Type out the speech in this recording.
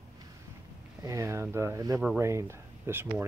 And it never rained this morning.